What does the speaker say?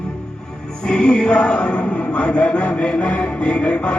சீராரும் வதனமென திகழ்வ.